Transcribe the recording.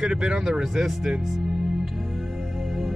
Could have been on the Resistance.